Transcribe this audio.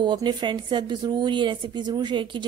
अपने फ्रेंड्स के साथ भी ज़रूर ये रेसिपी ज़रूर शेयर कीजिए।